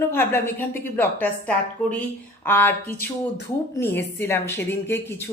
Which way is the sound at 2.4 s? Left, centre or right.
Centre.